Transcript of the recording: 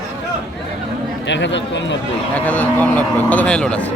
1000 কম 90। 1000 কম 90। কতখানি লোড আছে?